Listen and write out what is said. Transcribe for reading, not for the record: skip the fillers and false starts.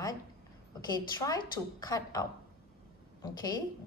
Okay, try to cut out, okay,